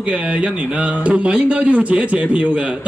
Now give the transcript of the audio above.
嘅一年啦。同埋應該都要謝一謝票嘅。